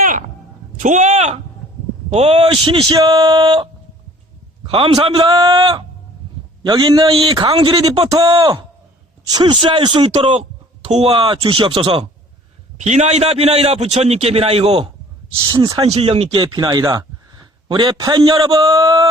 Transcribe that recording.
좋아! 오, 신이시여! 감사합니다! 여기 있는 이 강주리 리포터 출세할 수 있도록 도와주시옵소서. 비나이다 비나이다 부처님께 비나이고 신산신령님께 비나이다. 우리의 팬 여러분!